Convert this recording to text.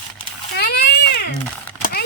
నానా.